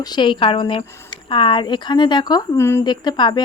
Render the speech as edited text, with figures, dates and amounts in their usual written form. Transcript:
সেই কারণে। আর এখানে দেখো দেখতে পাবে।